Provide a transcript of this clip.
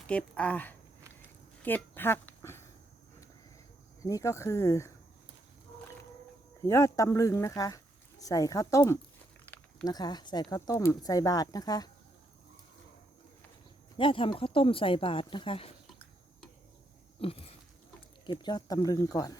เก็บผัก นี่ก็คือ ยอดตำลึงนะคะ ใส่ข้าวต้ม นะคะ ใส่ข้าวต้มใส่บาตรนะคะ ย่าทำข้าวต้มใส่บาตรนะคะ เก็บยอดตำลึงก่อน